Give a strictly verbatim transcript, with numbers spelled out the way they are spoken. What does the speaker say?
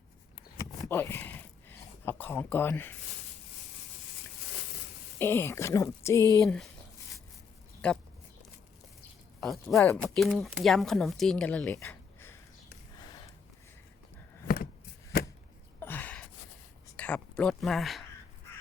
โอ้ย เอาของก่อน เอ๊ะขนมจีน กับ เอาว่ามากินยำขนมจีนกันเลยเลย ขับรถมา